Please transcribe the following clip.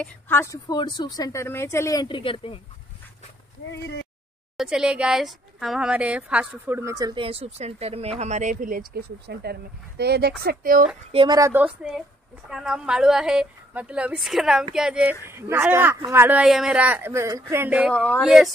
Fast food soup centre में। चलिए entry करते हैं। तो चलिए गाइस, हम हमारे फास्ट फूड में चलते हैं, सूप सेंटर में, हमारे विलेज के सूप सेंटर में। तो ये देख सकते हो, ये मेरा दोस्त है, इसका नाम माड़ुआ है, मतलब इसका नाम क्या है, माड़ुआ। ये मेरा फ्रेंड है। ये।